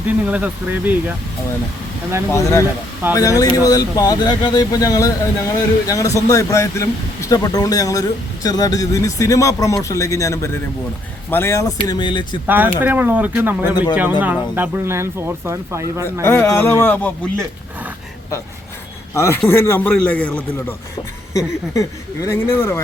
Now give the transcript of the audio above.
നിങ്ങളെ സബ്സ്ക്രൈബ് ചെയ്യുക. അതന്നെ. എന്നാലും പാതിരാക്കഥ. അപ്പൊ ഞങ്ങൾ ഇനി മുതൽ പാതിരാക്കഥ ഇപ്പൊ ഞങ്ങളുടെ സ്വന്തം അഭിപ്രായത്തിലും ഇഷ്ടപ്പെട്ടുകൊണ്ട് ഞങ്ങളൊരു ചെറുതായിട്ട് ചെയ്തു. ഇനി സിനിമ പ്രൊമോഷനിലേക്ക് ഞാനും പെരേരയും പോവാണ്. മലയാള സിനിമയിലെ ചിത്രങ്ങൾ താല്പര്യമുള്ളവർക്ക് നമ്മളെ വിളിക്കാവുന്നതാണ്. 9947519. പുല്ല്, അങ്ങനെ നമ്പർ ഇല്ല കേരളത്തിൽ കേട്ടോ. ഇവരെങ്ങനെയാ പറയാ?